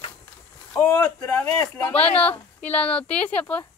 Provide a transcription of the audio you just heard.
Otra vez la Bueno, y la noticia, pues.